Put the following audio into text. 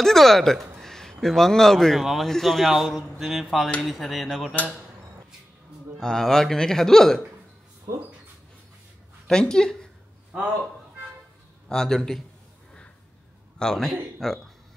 මදිද ඔයාට? මේ මං ආපු එක. මම හිතුවා මේ අවුරුද්දේ මේ පළවෙනි සැරේ එනකොට. ආ, ඔයාගේ මේක හැදුවද? කො? ටැංකිය? ආ. ආ, ජොන්ටි. ආවනේ. ඔව්.